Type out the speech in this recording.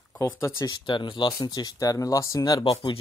Kofta çeşidlərimiz, lasin çeşidlərimiz, lasinlər bax bu.